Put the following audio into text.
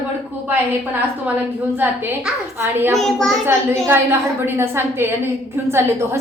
गडबड खूप आहे, पण आज तुम्हाला घेऊन जाते आणि आपण कुठे चाललोय गाईला हडबडीनं सांगते आणि घेऊन चालले तो.